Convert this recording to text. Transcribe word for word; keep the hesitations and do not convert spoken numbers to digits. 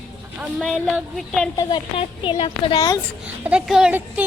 ಅಮ್ಮ ಎಲ್ಲ ಹೋಗ್ಬಿಟ್ರೆ ಅಂತ ಗೊತ್ತಾಗ್ತಿಲ್ಲ ಫ್ರೆಂಡ್ಸ್, ಅದಕ್ಕೆ ಹುಡುಕ್ತೀನಿ.